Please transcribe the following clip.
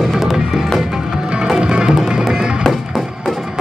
(no speech)